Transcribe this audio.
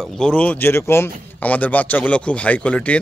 গরু যেরকম আমাদের বাচ্চাগুলো খুব হাই কোয়ালিটির।